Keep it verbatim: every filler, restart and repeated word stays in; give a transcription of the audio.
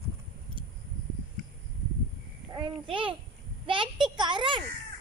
அன்று வேட்டைக்காரன்.